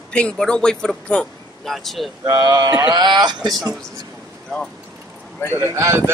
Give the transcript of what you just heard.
Ping, but don't wait for the pump. Nah, chill. Nah. That song is just going dumb. Right? Add.